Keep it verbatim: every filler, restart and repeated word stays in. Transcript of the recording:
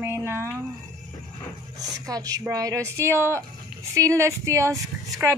Ng Scotch Brite or steel, stainless steel scrub.